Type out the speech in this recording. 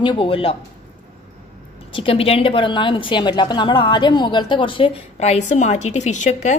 പോവുമല്ലോ, chicken ബിരിയാണിന്റെ പോലെ ഒന്നാകെ mix ചെയ്യാൻ പറ്റില്ല. അപ്പോൾ നമ്മൾ ആദ്യം മുകളിലത്തെ കുറച്ച് റൈസ് മാറ്റിയിട്ട് ഫിഷൊക്കെ.